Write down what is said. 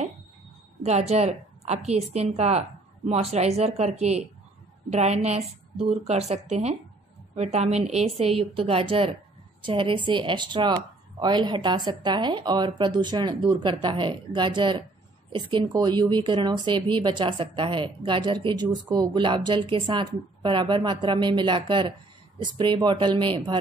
गाजर आपकी स्किन का मॉइस्चराइज़र करके ड्राइनेस दूर कर सकते हैं। विटामिन ए से युक्त गाजर चेहरे से एक्स्ट्रा ऑयल हटा सकता है और प्रदूषण दूर करता है। गाजर स्किन को यूवी किरणों से भी बचा सकता है। गाजर के जूस को गुलाब जल के साथ बराबर मात्रा में मिलाकर स्प्रे बॉटल में भर।